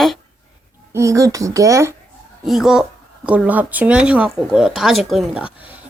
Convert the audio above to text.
이거 두 개, 이걸로 합치면 형아 거고요. 다 제 거입니다.